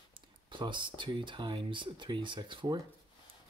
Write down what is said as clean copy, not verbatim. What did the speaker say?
plus 2 times 364.